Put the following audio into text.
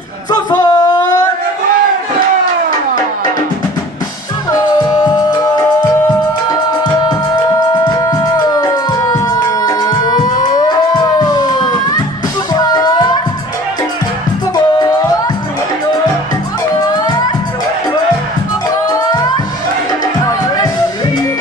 ¡Favor!